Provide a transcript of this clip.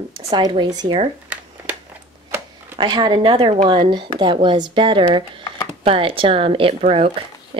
sideways here. I had another one that was better, but it broke.